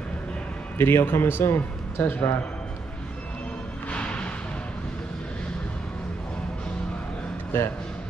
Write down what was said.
Video coming soon. Test drive. That.